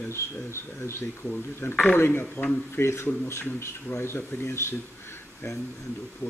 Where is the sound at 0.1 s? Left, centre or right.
Left.